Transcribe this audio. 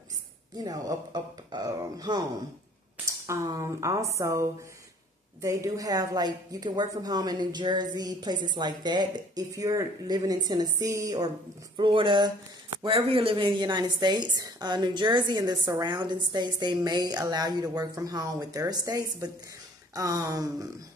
you know, a home. Also, they do have, like, you can work from home in New Jersey, places like that. If you're living in Tennessee or Florida, wherever you're living in the United States, New Jersey and the surrounding states, they may allow you to work from home with their states, but